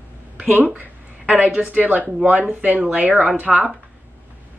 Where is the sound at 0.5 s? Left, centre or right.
Right.